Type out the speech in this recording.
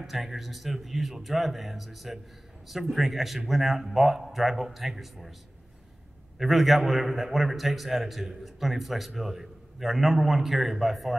Tankers instead of the usual dry vans. They said Silvercreek actually went out and bought dry bulk tankers for us. They really got whatever it takes attitude with plenty of flexibility. They're our number one carrier by far.